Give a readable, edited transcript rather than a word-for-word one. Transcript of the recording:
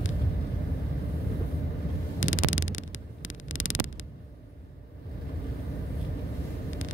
(no speech)